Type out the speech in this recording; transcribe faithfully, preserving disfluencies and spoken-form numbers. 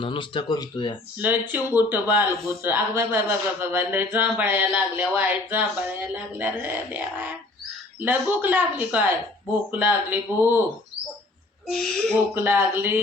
नुसत्या करतो या. लय चिंगुट बालगुट. अग bye bye bye bye bye bye, लय जांभळ्या लागल्या, वाईट जांभळ्या लागल्या रे देवा. लय भूक लागली काय? भूक लागली, भूक भूक लागली.